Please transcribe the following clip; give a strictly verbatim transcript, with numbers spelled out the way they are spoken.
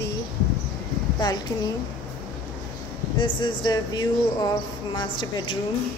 The balcony. This is the view of master bedroom.